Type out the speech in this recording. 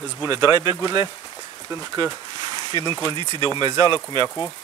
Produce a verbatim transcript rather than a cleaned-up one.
Sunt bune dry bag-urile, pentru că fiind în condiții de umezeală, cum e acum,